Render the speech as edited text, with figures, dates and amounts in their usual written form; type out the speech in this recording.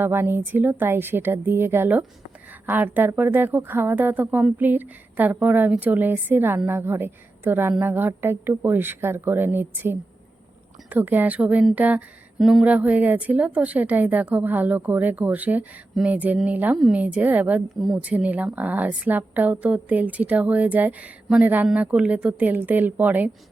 বানিয়েছিল, তাই সেটা দিয়ে গেল। আর তারপরে দেখো খাওয়া দাওয়া তো কমপ্লিট, তারপর আমি চলে এসেছি রান্নাঘরে। তো রান্নাঘরটা একটু পরিষ্কার করে নিচ্ছি। তো গ্যাস ওভেনটা নোংরা হয়ে গেছিলো, তো সেটাই দেখো ভালো করে ঘষে মেজে নিলাম, মেজে এবার মুছে নিলাম। আর স্ল্যাবটাও তো তেল ছিটা হয়ে যায়, মানে রান্না করলে তো তেল তেল পড়ে।